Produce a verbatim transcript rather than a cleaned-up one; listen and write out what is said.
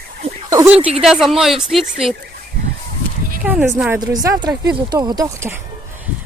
Лунтик йде за мною вслід слід. Я не знаю, друзі, завтра піду до того доктора.